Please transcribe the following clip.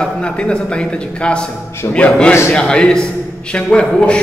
Na tenda Santa Rita de Cássia, minha mãe, minha raiz, Xangô é roxo.